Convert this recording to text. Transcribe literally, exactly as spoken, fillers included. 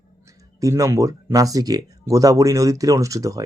তিন নম্বর, নাসিকে গোদাবরী নদীর তীরে অনুষ্ঠিত হয়।